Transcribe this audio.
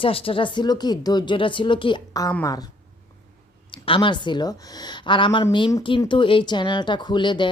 চেষ্টাটা ছিল কি, ধৈর্যটা ছিল কি আমার ছিল। আর আমার মিম কিন্তু এই চ্যানেলটা খুলে দেয়।